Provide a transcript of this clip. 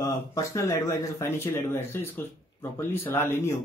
Personal adviser, financial adviser से इसको properly सलाह लेनी होगी।